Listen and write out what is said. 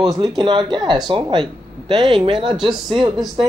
Was leaking out gas. So I'm like, dang, man, I just sealed this thing.